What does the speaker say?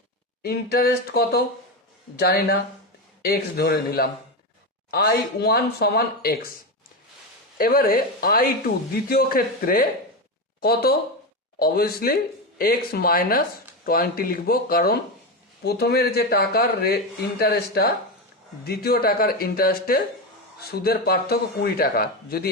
Interest কত জানি না, এক্স ধরে নিলাম। I1 সমান এক্স। এবারে I2 দ্বিতীয় ক্ষেত্রে কত? Obviously x minus 20 লিখবো, কারণ প্রথমের যে টাকার ইন্টারেস্টটা দ্বিতীয় টাকার ইন্টারেস্টে সুদের পার্থক্য 20 টাকা। যদি।